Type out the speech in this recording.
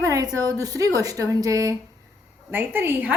भरायचं? दुसरी गोष्ट म्हणजे नाहीतरी ह्या.